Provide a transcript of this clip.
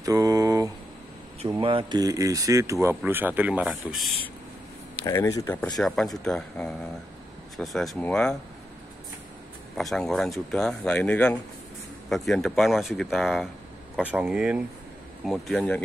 Itu cuma diisi 21.500. Nah, ini sudah persiapan, sudah selesai semua. Pasang koran sudah. Nah, ini kan bagian depan masih kita kosongin. Kemudian yang